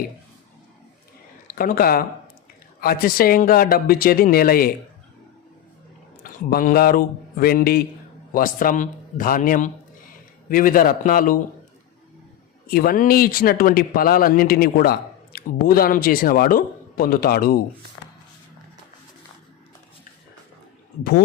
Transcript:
కనుక అతిశయంగా డబ్బిచ్చేది నేలయే. బంగారు, వెండి, వస్త్రం, ధాన్యం, వివిధ రత్నాలు ఇవన్నీ ఇచ్చినటువంటి ఫలాలన్నింటినీ కూడా భూదానం చేసిన వాడు పొందుతాడు.